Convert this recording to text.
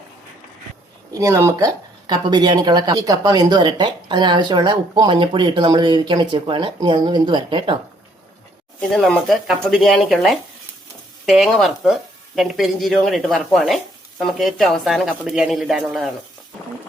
ഇനി നമുക്ക് കപ്പ ബിരിയാണിക്കുള്ള ഈ കപ്പ വെന്ത് വരട്ടെ. അതിനാവശ്യമുള്ള ഉപ്പും മഞ്ഞപ്പൊടിയും ഇട്ട് നമ്മൾ വേവിക്കാൻ വെച്ചേക്കുവാണ്. ഇനി അതൊന്ന് വെന്ത് വരട്ടെ കേട്ടോ. ഇത് നമുക്ക് കപ്പ ബിരിയാണിക്കുള്ള തേങ്ങ വറുത്ത് രണ്ട് പെരിഞ്ചീരകവും കൂടെ ഇട്ട് വറക്കുവാണേ. നമുക്ക് ഏറ്റവും അവസാനം കപ്പ ബിരിയാണിയിൽ ഇടാനുള്ളതാണ്.